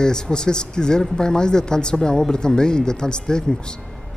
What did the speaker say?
Se vocês quiserem acompanhar mais detalhes sobre a obra também, detalhes técnicos,